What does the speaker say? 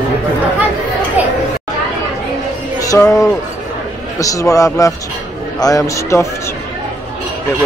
So, this is what I've left. I am stuffed. It